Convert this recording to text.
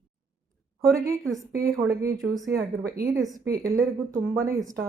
ಹೊರಗೆ ಕ್ರಿಸ್ಪಿ, ಒಳಗೆ ಜ್ಯೂಸಿ ಆಗಿರುವ ಈ ರೆಸಿಪಿ ಎಲ್ಲರಿಗೂ ತುಂಬಾ ಇಷ್ಟ.